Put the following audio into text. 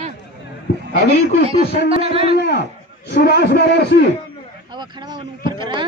अगली कुश्ती संजय बनिया सुभाष वाराणसी। अब खड़वा ऊपर करा।